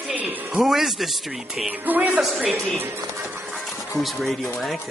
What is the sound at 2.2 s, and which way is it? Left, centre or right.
Speech, centre.